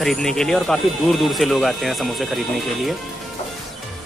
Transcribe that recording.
खरीदने के लिए और काफ़ी दूर दूर से लोग आते हैं समोसे ख़रीदने के लिए।